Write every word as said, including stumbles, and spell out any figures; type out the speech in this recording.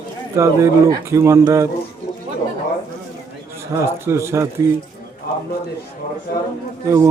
তাদের লক্ষ্মী ভাণ্ডার, স্বাস্থ্যসাথী এবং।